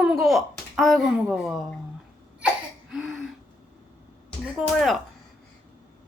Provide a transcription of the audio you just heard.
무거워. 아이고 무거워. 무거워요.